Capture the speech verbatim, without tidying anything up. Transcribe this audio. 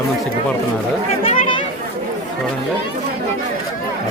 మంది సిగ్గుపడుతున్నారు చూడండి.